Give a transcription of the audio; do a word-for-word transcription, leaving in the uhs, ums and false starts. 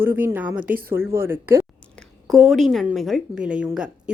குருவின் நாமத்தை சொல்வோருக்கு கோடி நன்மைகள் விளையுங்க.